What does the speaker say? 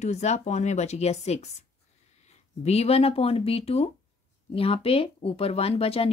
2 ज़ा अपॉन में बच गया 6। B1 upon B2, यहाँ पे ऊपर 1 बचा।